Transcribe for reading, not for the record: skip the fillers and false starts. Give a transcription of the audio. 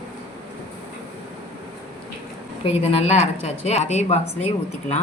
இப்போ இதை நல்லா அரைச்சாச்சு. அதே பாக்ஸ்லேயே ஊற்றிக்கலாம்.